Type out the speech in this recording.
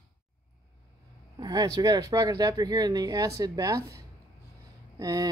Alright, so we got our sprocket adapter here in the acid bath. And